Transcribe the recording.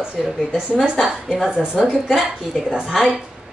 収録いたしました。まずはその曲から聴いてください。